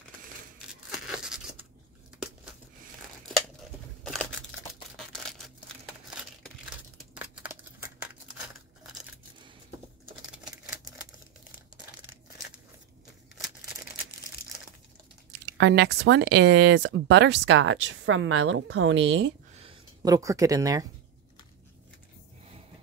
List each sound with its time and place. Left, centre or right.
0.7 s tearing: centre
4.0 s scissors: centre
4.9 s single-lens reflex camera: centre
6.0 s crushing: centre
7.2 s a sound: centre
15.4 s speech: right
19.5 s a sound: right